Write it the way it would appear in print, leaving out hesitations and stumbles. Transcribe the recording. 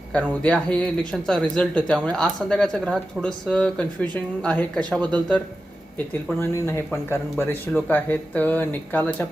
कारण उद्या आहे इलेक्शनचा रिझल्ट, त्यामुळे आज संध्याकाळचं ग्राहक थोडंसं कन्फ्युजन आहे कशाबद्दल तर येतील पण आणि नाही पण, कारण बरेचसे लोक आहेत निकालाच्या.